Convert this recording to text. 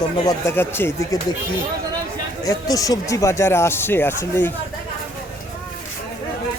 ধন্যবাদ দেখাচ্ছি। এইদিকে দেখি এত সবজি বাজারে আসে আসলে।